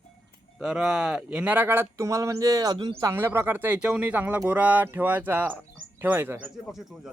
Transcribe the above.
तर येणाऱ्या काळात तुम्हाला म्हणजे अजून चांगल्या प्रकारचा, याच्याहूनही चांगला गोरा ठेवायचा आहे. त्याचे पक्षी ठेवून.